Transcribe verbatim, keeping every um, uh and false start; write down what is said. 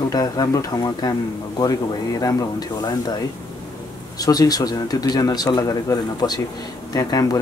एउटा राम्रो ठाउँमा काम गरेको भए राम्रो हुन्थ्यो होला नि त है। सोचे कि सोचेन त्यो दुईजनाले सल्लाह गरे गरेन पछि त्यहाँ काम गरे।